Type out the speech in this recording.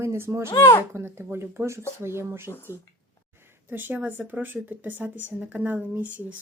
Ми не зможемо виконати волю Божу в своєму житті. Тож я вас запрошую підписатися на канали Місії.